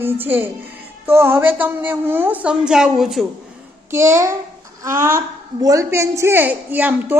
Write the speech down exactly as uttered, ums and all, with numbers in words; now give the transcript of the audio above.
છે. તો હવે તમને હું સમજાવું છું કે આ બોલપેન છે એ આમ.